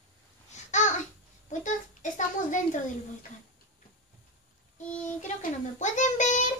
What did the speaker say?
Ah, pues entonces estamos dentro del volcán. Y creo que no me pueden ver.